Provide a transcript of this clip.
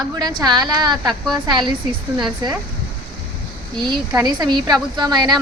మాకు కూడా చాలా తక్కువ శాలరీస్ ఇస్తున్నారు సార్. కనీసం ఈ ప్రభుత్వం అయినా.